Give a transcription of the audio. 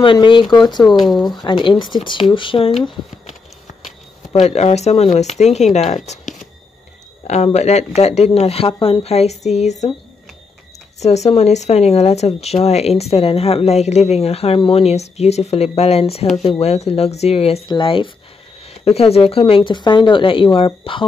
Someone may go to an institution, but or someone was thinking that, but that did not happen, Pisces. So someone is finding a lot of joy instead and have like living a harmonious, beautifully balanced, healthy, wealthy, luxurious life, because you're coming to find out that you are